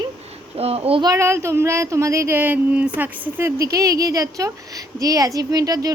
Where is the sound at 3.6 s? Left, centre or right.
Right.